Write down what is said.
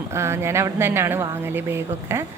ഞാൻ അവിടെ നിന്ന് തന്നെയാണ് വാങ്ങൽ ബാഗൊക്കെ.